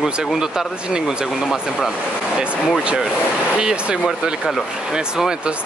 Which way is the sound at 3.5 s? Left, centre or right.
Right.